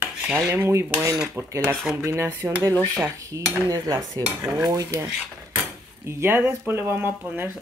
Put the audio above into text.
Sale muy bueno porque la combinación de los ajines, la cebolla, y ya después le vamos a poner